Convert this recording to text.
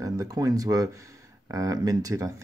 And the coins were minted, I